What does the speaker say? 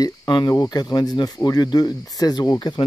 1,99 € au lieu de 16,99 €.